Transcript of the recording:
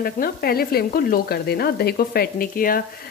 रखना, पहले फ्लेम को लो कर देना। दही को फेंटने की या